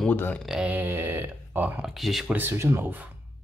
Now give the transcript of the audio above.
Muda, ó, aqui já escureceu de novo.